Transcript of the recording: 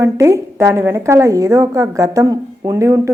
అంటే దాని వెనకాల ఏదో ఒక గతం ఉండి ఉంటుంది.